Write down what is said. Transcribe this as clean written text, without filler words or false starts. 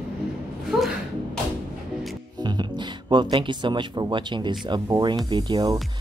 Well, thank you so much for watching this boring video.